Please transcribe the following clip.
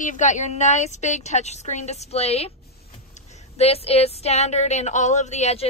You've got your nice big touchscreen display. This is standard in all of the Edges.